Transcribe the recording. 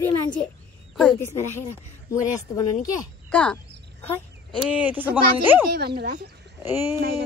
मान्छे त्यसमा राखेर मरे जस्तो बनाउने के? कहाँ? खै। ए, त्यस्तो बनाउने? त्यही भन्नुभएको। ए।